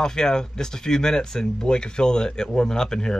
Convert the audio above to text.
Off, yeah, just a few minutes, and boy, I could feel it warming up in here.